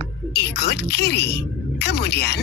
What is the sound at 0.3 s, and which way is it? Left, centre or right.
Speech, left.